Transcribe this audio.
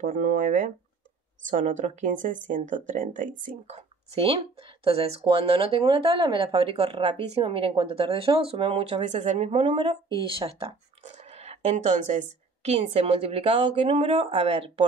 Por 9 son otros 15, 135. ¿Sí? Entonces, cuando no tengo una tabla, me la fabrico rapidísimo. Miren cuánto tardé yo. Sumé muchas veces el mismo número y ya está. Entonces, 15 multiplicado ¿qué número? A ver, por